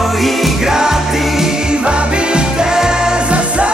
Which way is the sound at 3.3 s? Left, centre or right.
Right.